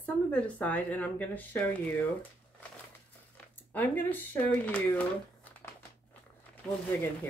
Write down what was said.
Some of it aside, and I'm going to show you, we'll dig in here.